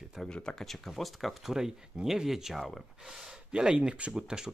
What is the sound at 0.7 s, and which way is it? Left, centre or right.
Speech, centre.